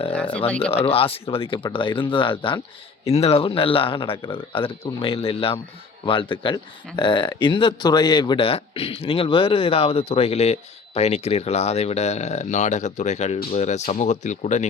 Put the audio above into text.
வந்து ஒரு ஆசீர்வதிக்கப்பட்டதாக இருந்ததால் தான் இந்த அளவு நல்லாக நடக்கிறது. அதற்கு உண்மையில் எல்லாம் வாழ்த்துக்கள். இந்த துறையை விட நீங்கள் வேறு ஏதாவது துறைகளே பயணிக்கிறீர்களா? அதை விட நாடகத் துறைகள், வேறு சமூகத்தில் கூட.